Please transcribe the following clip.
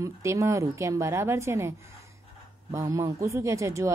તે મારું. કેમ, બરાબર છે ને? મંકુ શું કહે છે? જો.